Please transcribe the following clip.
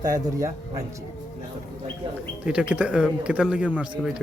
তাই ধরিয়া আনছি। তো এটা কেতার লেগে মারছে বা এটা?